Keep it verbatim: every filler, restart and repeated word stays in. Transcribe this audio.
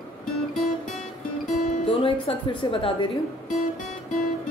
दोनों एक साथ फिर से बता दे रही हूँ।